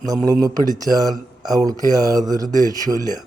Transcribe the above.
നമ്മളൊന്ന് പിടിച്ചാൽ അവൾക്ക് യാതൊരു ദേഷ്യവുമില്ല.